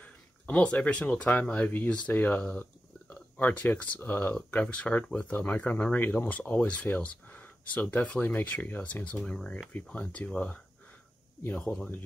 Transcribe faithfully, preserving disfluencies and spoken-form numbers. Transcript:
Almost every single time I've used a uh, R T X uh, graphics card with uh, Micron memory, it almost always fails. So definitely make sure you have Samsung memory if you plan to, uh, you know, hold on to